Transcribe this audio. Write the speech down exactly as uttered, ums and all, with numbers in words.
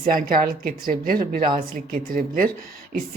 İsyankarlık getirebilir, bir asilik getirebilir.